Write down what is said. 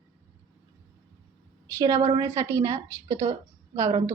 शिरा बनवण्यासाठी ना शक्यतो गावरान.